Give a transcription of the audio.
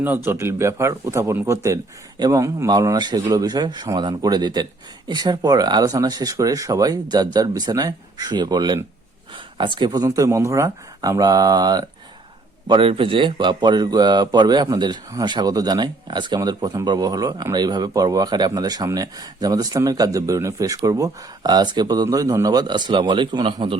জটিল ব্যাপার উত্থাপন করতেন এবং মাওলানা সেগুলো বিষয়ে সমাধান করে দিতেন। এসার পর আলোচনা শেষ করে সবাই যার যার বিছানায় শুয়ে পড়লেন। আজকে পর্যন্ত বন্ধুরা, আমরা পরের পেজে বা পরের পর্বে আপনাদের স্বাগত জানাই। আজকে আমাদের প্রথম পর্ব হলো, আমরা এইভাবে পর্ব আকারে আপনাদের সামনে জামাত ইসলামের কার্যবিবরণী পেশ করব। আজকে পর্যন্তই, ধন্যবাদ। আসসালামু আলাইকুম রহমতুল্লাহ।